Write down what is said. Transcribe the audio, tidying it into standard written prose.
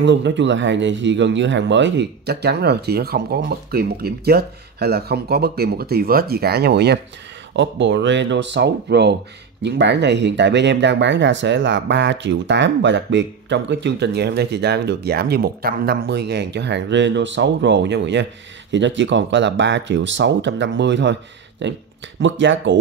Luôn. Nói chung là hàng này thì gần như hàng mới thì chắc chắn rồi, thì nó không có bất kỳ một điểm chết hay là không có bất kỳ một cái tì vết gì cả nha mọi người nha. Oppo Reno 6 Pro, những bản này hiện tại bên em đang bán ra sẽ là 3,8 triệu và đặc biệt trong cái chương trình ngày hôm nay thì đang được giảm đi 150.000 cho hàng Reno 6 Pro nha mọi người nha. Thì nó chỉ còn có là 3.650.000 thôi. Đấy. Mức giá cũ.